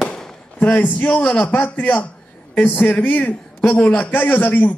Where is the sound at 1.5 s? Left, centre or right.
Left.